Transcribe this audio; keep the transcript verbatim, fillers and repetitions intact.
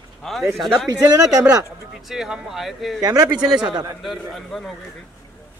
हाँ, शादाब पीछे लेना कैमरा। अभी पीछे हम आए थे, कैमरा पीछे ले शादाब। अंदर अनबन हो गई थी।